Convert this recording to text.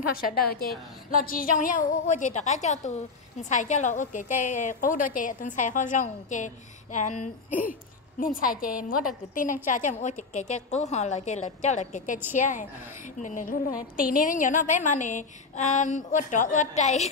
Nrog sawv daws ces los tsis zoo thiab ua ua ces rov qab coj tus ntxhais coj los ua kev cai qub rau ces tus ntxhais ho zoo ces niag ntxhais ces muab rau kwv tij neej tsa coj mus ua kev cai qub ho lawv ces lawv coj lawv kev cai tshiab. Tim niag me nyuam no peb mas nws ua rov ua rais.